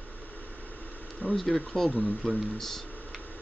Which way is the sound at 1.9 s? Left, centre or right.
Left.